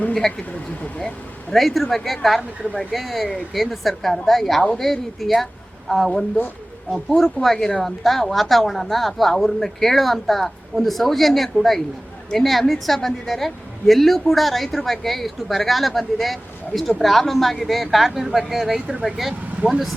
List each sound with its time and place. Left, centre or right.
0.1 s speech: centre
1.5 s a woman's voice: centre
7.4 s a woman's voice: centre